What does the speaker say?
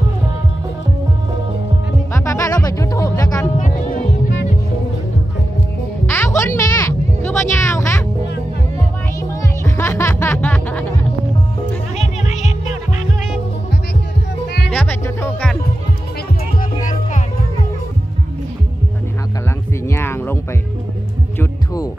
ไปไปไป เราไปจุดธูปซะก่อน อ้าว คุณแม่ คือบ่ยาวคะ เดี๋ยวไปจุดธูปกัน ไปจุดธูปกันก่อน ตอนนี้เรากำลังสิย่างลงไปจุดธูป